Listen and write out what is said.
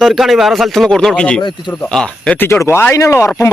വേറെ സ്ഥലത്തുനിന്ന് കൊടുത്തു കൊടുക്കുകയും ചെയ്യും. എത്തിച്ചു കൊടുക്കാം. ആ, എത്തിച്ചു കൊടുക്കും. അതിനുള്ള ഉറപ്പും.